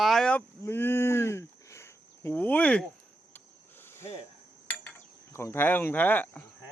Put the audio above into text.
ครับนี่ หูย ของแท้ของแท้